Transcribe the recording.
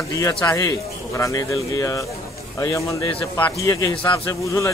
दिअ चाही ओकरा नहि देलकै। एहि से पार्टिए के हिसाब से बुझू ने।